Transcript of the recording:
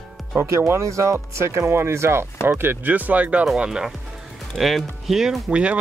Okay, one is out, second one is out. Okay, just like that one now. And here we have